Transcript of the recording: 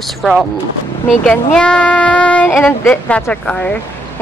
From. May ganyan. And then that's our car.